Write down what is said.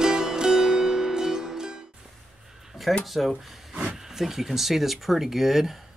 Okay, so I think you can see this pretty good.